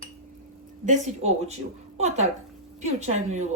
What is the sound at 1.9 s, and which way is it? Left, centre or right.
A woman's voice, right.